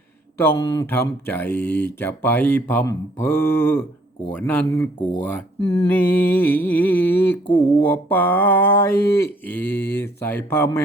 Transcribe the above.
ต้องทำใจ๋จะไปพร่ำเพ้อ กั๋วนั้นกั๋วนี้กั๋วไป ใส่พระแม